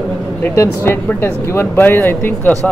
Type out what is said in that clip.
Written statement has given by, I think,